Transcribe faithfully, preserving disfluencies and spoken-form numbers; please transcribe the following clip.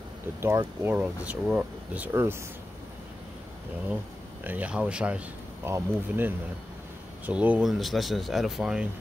The dark aura of this, this earth, you know, and Yahawashi are moving in, man. So Lord willing, this lesson is edifying.